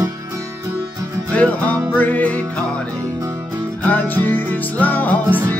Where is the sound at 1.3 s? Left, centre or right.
Centre.